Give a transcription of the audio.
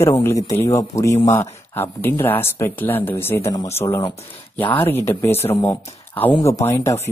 உங்களுக்கு தெளிவாக புரியுமா அப்படின்ற ஆஸ்பெக்டில் அந்த விஷயத்தை நம்ம சொல்லணும். யாருக்கிட்ட பேசுகிறோமோ அவங்க பாயிண்ட் ஆஃப்